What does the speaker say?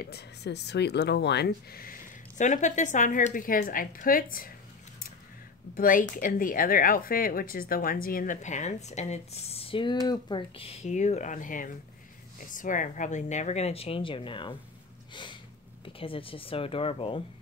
It's a sweet little one. So I'm going to put this on her because I put Blayke in the other outfit, which is the onesie and the pants, and it's super cute on him. I swear I'm probably never going to change him now because it's just so adorable.